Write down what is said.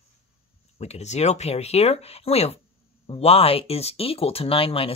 We get a 0 pair here, and we have y is equal to 9 minus